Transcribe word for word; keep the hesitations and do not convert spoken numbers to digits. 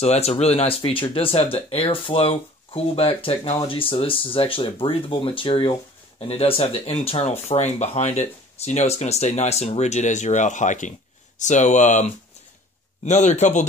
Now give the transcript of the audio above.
So that's a really nice feature. It does have the airflow coolback technology, so this is actually a breathable material, and it does have the internal frame behind it, so you know it's gonna stay nice and rigid as you're out hiking. So um, another couple